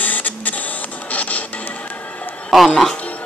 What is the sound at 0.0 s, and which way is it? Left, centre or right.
Printer, left.